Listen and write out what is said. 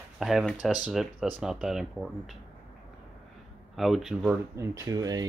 I haven't tested it, but that's not that important. I would convert it into a